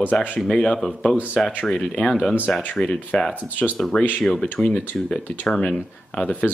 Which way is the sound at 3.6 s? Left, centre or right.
Left.